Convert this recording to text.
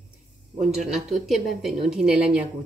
Buongiorno a tutti e benvenuti nella mia cucina.